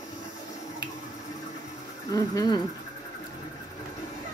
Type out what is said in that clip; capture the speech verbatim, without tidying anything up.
Mm-hmm.